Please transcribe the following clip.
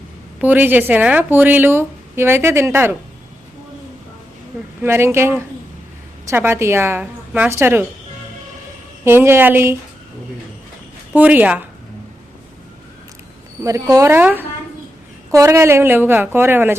పూరీ చేసేనా? పూరీలు ఇవైతే తింటారు. మరి ఇంకేం? చపాతీయా? మాస్టరు ఏం చేయాలి? పూరియా? మరి కూరగాయలు ఏం లేవుగా, కూర ఏమైనా?